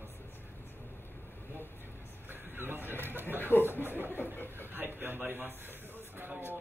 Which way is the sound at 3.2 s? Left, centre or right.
Left.